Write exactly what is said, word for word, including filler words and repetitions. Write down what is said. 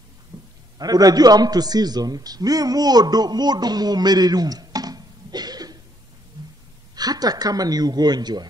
Unajua mtu seasoned, Nĩ mũndũ mũndũ mũmĩrĩru, hata kama ni ugonjwa.